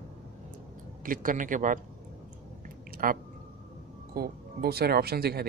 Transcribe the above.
Click करने के बाद आपको बहुत सारे ऑप्शन दिखाई।